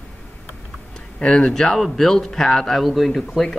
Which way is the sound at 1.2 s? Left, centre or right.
Centre.